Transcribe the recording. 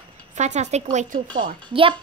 Fantastic way too far. Yep.